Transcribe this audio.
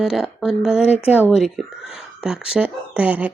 9:30 ആവുമായിരിക്കും. പക്ഷെ തിരക്ക്.